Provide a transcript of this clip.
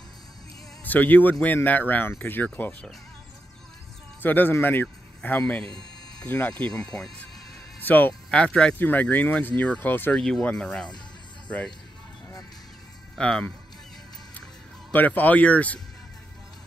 So you would win that round because you're closer. So it doesn't matter how many, because you're not keeping points. So after I threw my green ones and you were closer, you won the round, right? But if all yours